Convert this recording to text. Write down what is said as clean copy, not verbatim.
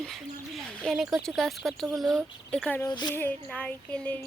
এখানে কচু গাছ কতগুলো, এখানে ওদের নারকেলের।